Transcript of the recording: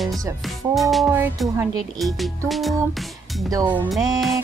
For 282, Domex.